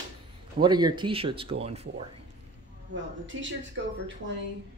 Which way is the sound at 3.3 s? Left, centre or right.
Right.